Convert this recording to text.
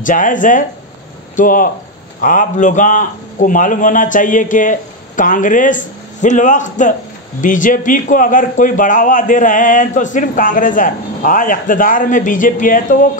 जायज़ है। तो आप लोगों को मालूम होना चाहिए कि कांग्रेस फिल वक्त बीजेपी को अगर कोई बढ़ावा दे रहे हैं तो सिर्फ कांग्रेस है। आज इक़्तिदार में बीजेपी है तो वो।